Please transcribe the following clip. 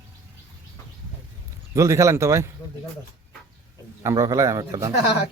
জলদি খেলেন তো ভাই, আমরাও খেলাই, আমি একটা দান।